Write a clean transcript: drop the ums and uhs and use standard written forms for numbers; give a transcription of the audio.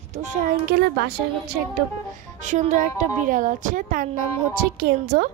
তুষার আঙ্কেলের বাসায় হচ্ছে একটা সুন্দর একটা বিড়াল আছে, তার নাম হচ্ছে কেনজো।